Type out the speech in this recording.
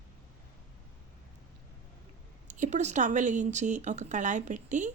ఇప్పుడు స్టవ్ వెలిగించి ఒక కళాయి పెట్టి.